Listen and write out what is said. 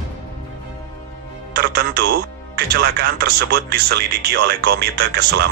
Tertentu, kecelakaan tersebut diselidiki oleh Komite Keselamatan.